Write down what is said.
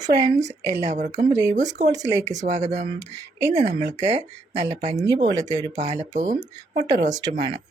Friends, എല്ലാവർക്കും രേവൂസ് കോൾസിലേക്ക് സ്വാഗതം. ഇന്ന് നമ്മൾക്ക് നല്ല പഞ്ഞി പോലത്തെ ഒരു പാലപ്പവും മുട്ട റോസ്റ്റുമാണ്.